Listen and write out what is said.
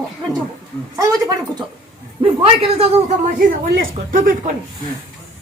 కొంచెం చదివి వచ్చి పని కూర్చో. మేము గోడకి చదువుతాం మంచిది ఒళ్ళేసుకో పెట్టుకొని.